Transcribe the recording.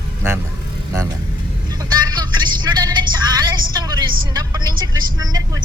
నాన్న నాన్న. నాకు కృష్ణుడు అంటే చాలా ఇష్టం గురూజీ. చిన్నప్పటి నుంచి కృష్ణుడినే.